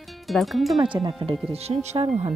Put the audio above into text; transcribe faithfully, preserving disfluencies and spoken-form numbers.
Welcome to my channel decoration Sharuhan.